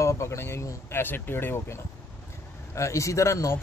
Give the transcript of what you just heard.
हुआ पकड़ेंगे, यूँ ऐसे टेढ़े होके ना। इसी तरह नोक।